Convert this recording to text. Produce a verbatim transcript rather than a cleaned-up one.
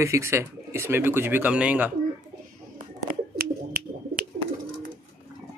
Fix है, इसमें भी कुछ भी कम नहीं होगा।